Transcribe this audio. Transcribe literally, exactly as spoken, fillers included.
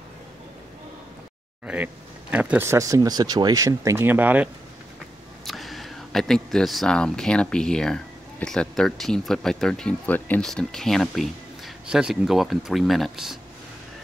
All right. After assessing the situation, thinking about it, I think this um, canopy here, it's a thirteen foot by thirteen foot instant canopy. It says it can go up in three minutes.